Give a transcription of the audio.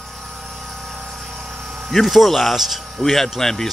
Year before last, we had Plan B.